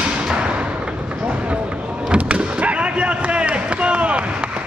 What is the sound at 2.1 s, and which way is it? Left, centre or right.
Basketball bounce, right.